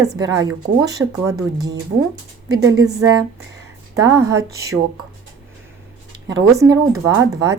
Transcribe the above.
Збираю кошик, кладу діву від Alize та гачок розміру 2,20.